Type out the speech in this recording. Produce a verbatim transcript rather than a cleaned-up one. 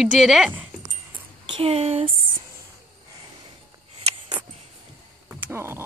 You did it. Kiss. Aw.